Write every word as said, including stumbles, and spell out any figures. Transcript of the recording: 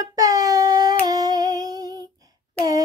Bang.